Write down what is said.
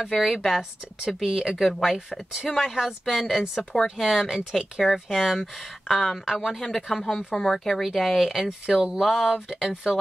Very best to be a good wife to my husband and support him and take care of him. I want him to come home from work every day and feel loved and feel